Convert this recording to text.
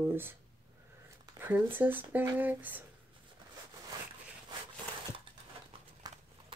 Princess bags.